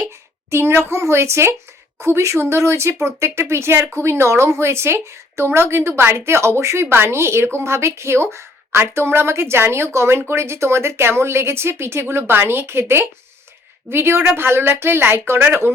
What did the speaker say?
তিন রকম হয়েছে, খুবই সুন্দর হয়েছে প্রত্যেকটা পিঠে আর খুবই নরম হয়েছে। তোমরাও কিন্তু বাড়িতে অবশ্যই বানিয়ে এরকমভাবে খেও, আর তোমরা আমাকে জানিও কমেন্ট করে যে তোমাদের কেমন লেগেছে পিঠেগুলো বানিয়ে খেতে। ভিডিওটা ভালো লাগলে লাইক করার।